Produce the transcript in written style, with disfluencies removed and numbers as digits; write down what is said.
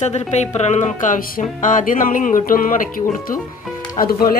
ചതുര പേപ്പറാണ് നമുക്ക് ആവശ്യം. ആദ്യം നമ്മൾ ഇങ്ങോട്ടൊന്ന് മടക്കി കൊടുത്തു. അതുപോലെ.